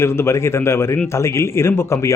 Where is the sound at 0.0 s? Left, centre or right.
Left.